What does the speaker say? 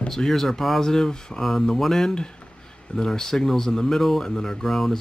So here's our positive on the one end, and then our signal's in the middle, and then our ground is